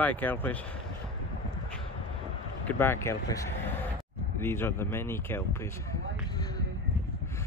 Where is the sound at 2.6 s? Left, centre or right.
Centre.